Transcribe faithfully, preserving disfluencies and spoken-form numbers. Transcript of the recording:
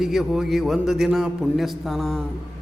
ಹೋಗಿ ಒಂದು ದಿನ ಪುಣ್ಯಸ್ನಾನ.